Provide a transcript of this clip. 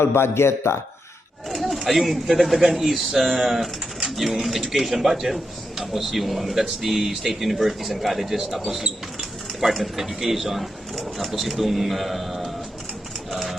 Budget. Yung dadagdagan is yung education budget, tapos yung that's the state universities and colleges, tapos yung Department of Education, tapos itong